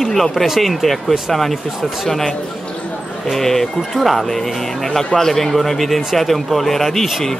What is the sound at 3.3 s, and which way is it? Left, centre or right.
Speech, centre.